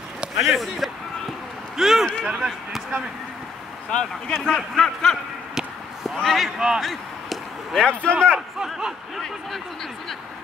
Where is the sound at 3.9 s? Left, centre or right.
Centre.